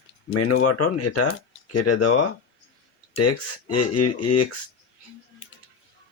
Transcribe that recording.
Menu button, এটা কেটে দেওয়া, টেক্সট এক্স।